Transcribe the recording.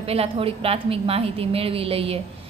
પહેલાં થોડીક પ્રાથમિક માહિતી મેળવી લઈએ.